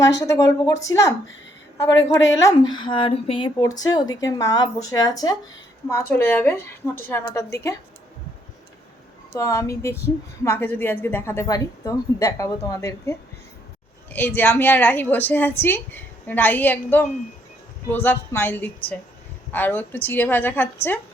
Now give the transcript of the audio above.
মায়ের সাথে গল্প করছিলাম, আবার ঘরে এলাম, আর মেয়ে পড়ছে, ওদিকে মা বসে আছে। মা চলে যাবে 9টা 9:30টার দিকে। তো আমি দেখি মাকে যদি আজকে দেখাতে পারি তো দেখাবো তোমাদেরকে। এই যে আমি আর রাহি বসে আছি, রাহি একদম close up smile দিচ্ছে, আর ও একটু চিড়ে ভাজা খাচ্ছে।